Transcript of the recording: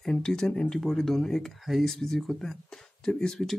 Antigen antibody दोनों एक high specific होता है। जब स्पेसिफिक।